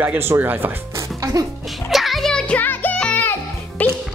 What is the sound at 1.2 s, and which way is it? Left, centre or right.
Music, right.